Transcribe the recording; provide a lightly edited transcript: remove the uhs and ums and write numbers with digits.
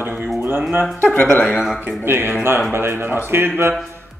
Nagyon jó lenne. Tökre beleillene a képbe. Igen, nagyon beleillene a képbe.